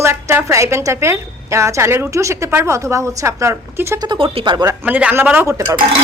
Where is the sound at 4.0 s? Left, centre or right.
Right.